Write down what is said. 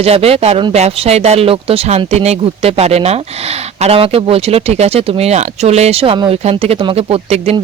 যাবে, কারণ ব্যবসায়ীদার লোক তো শান্তি নেই, ঘুরতে পারে না। আর আমাকে বলছিল ঠিক আছে তুমি চলে এসো, আমি ওইখান থেকে তোমাকে প্রত্যেকদিন।